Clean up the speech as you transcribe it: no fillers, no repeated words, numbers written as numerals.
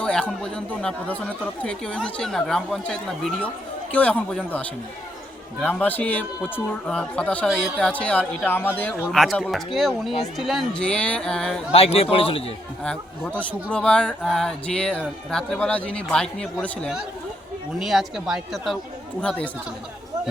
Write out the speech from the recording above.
এখন পর্যন্ত না প্রশাসনের তরফ থেকে কেউ এসেছে, না গ্রাম পঞ্চায়েত, না বিডিও, কেউ এখন পর্যন্ত আসেনি। গ্রামবাসী প্রচুর হতাশা ইয়েতে আছে। আর এটা আমাদের ওলমালদা আজকে উনি এসেছিলেন যে বাইক নিয়ে পড়েছিল যে গত শুক্রবার যে রাত্রেবেলা যিনি বাইক নিয়ে পড়েছিলেন, উনি আজকে বাইকটা তার উঠাতে এসেছিলেন।